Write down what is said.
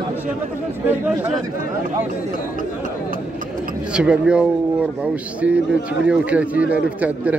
764 38 ألف تاع الدرهم.